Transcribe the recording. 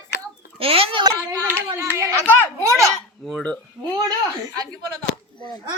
ఏంది? అగో, మూడు. మూడు. మూడు.